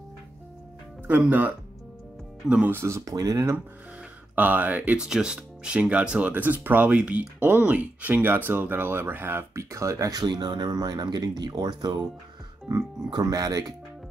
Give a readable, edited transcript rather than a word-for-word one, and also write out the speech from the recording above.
I'm not the most disappointed in him. It's just Shin Godzilla. This is probably the only Shin Godzilla that I'll ever have because... Actually, no, never mind. I'm getting the orthochromatic.